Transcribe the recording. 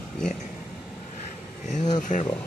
Yeah. Yeah, little fireball.